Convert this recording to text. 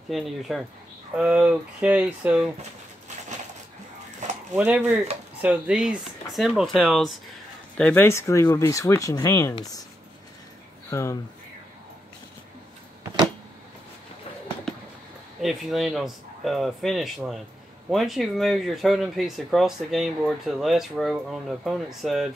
The end of your turn. Okay, so whatever. So these Symbol Tiles, they basically will be switching hands. If you land on finish line. Once you've moved your totem piece across the game board to the last row on the opponent's side,